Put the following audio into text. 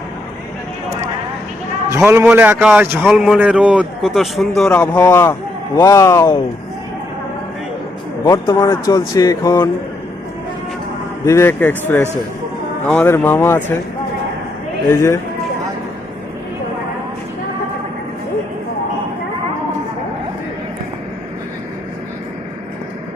ঝলমলে আকাশ, ঝলমলে রোদ, কত সুন্দর আবহাওয়া, ওয়াও। বর্তমানে চলছে এখন বিবেক এক্সপ্রেসে। আমাদের মামা আছে, এই যে।